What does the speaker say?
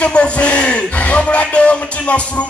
Muvi omulwadde w'omutima fuluma.